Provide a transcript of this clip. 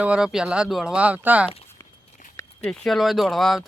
વર્ષ પહેલાં દોડવા આવતા, સ્પેશિયલ હોય દોડવા આવતા.